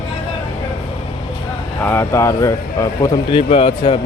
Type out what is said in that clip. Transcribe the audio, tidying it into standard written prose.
তার প্রথম ট্রিপ আছে।